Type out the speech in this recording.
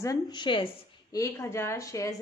Shares, 1000 shares.